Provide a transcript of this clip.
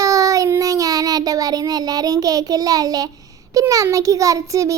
ഇന്ന് ഞാനാട്ടോ പറയുന്നത്, എല്ലാവരും കേൾക്കില്ല അല്ലേ? പിന്നെ അമ്മയ്ക്ക് കുറച്ച്.